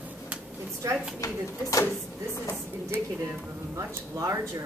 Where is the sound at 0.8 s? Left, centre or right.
Right.